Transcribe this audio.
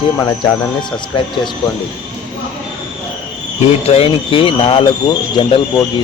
మన ఛానల్ని సబ్స్క్రైబ్ చేసుకోండి. ఈ ట్రైన్కి 4 జనరల్ బోగీ.